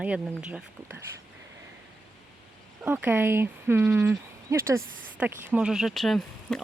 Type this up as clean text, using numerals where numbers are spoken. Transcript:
Na jednym drzewku też. Okej. Jeszcze z takich może rzeczy.